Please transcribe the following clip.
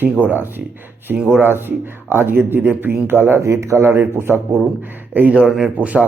সিংহ রাশি আজকের দিনে pink colour, red কালারের পোশাক পরুন। এই ধরনের পোশাক।